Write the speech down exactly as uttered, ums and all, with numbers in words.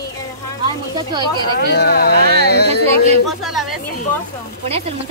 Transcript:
Ay, muchacho, de aquí. Muchacho de aquí. Mi esposo a la vez. Mi esposo. Por eso el muchacho.